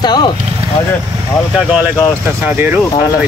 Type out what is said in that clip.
हो। हजुर, हल्का गलेको अवस्था साथीहरू, कालो।